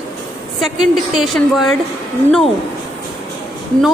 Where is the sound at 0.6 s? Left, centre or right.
Centre.